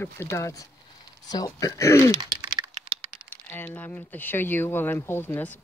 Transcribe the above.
Up the dots. So, and I'm going to show you while I'm holding this.